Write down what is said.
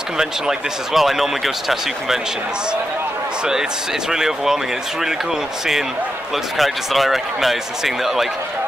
Convention like this as well. I normally go to tattoo conventions, so it's really overwhelming, and it's really cool seeing loads of characters that I recognise and seeing that like